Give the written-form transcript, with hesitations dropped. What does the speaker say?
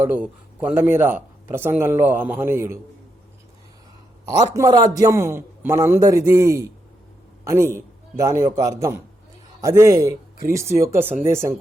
కొండ మీద ప్రసంగంలో ఆ మహనీయుడు. ఆత్మరాజ్యం మనందరిది అని దాని యొక్క అర్థం. అదే క్రీస్తు యొక్క సందేశం.